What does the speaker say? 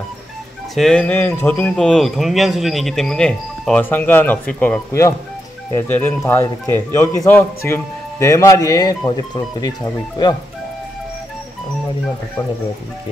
쟤는 저 정도 경미한 수준이기 때문에 상관없을 것 같고요. 얘들은 다 이렇게 여기서 지금 4마리의 bird frog들이 자고 있고요. 한 마리만 더 꺼내 보여드릴게요.